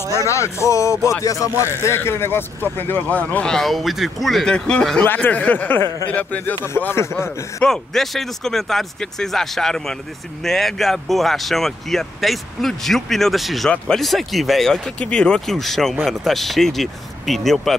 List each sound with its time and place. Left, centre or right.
0.3 s speech: left
2.0 s speech: left
3.4 s speech: centre
4.5 s speech: centre
5.0 s speech: left
6.8 s speech: left
7.6 s speech: centre